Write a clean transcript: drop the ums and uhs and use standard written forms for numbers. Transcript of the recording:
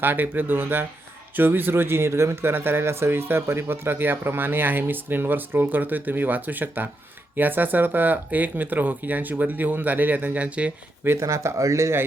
8 April 2024 रोजी निर्गमित करण्यात आलेला सविस्तर परिपत्रक याप्रमाणे आहे. मी स्क्रीनवर स्क्रोल करतोय, तुम्ही वाचू शकता. याचाच अर्थ एक मित्र हो की ज्यांची बदली होऊन झालेली आहे आणि ज्यांचे वेतन आता अडलेले आहे.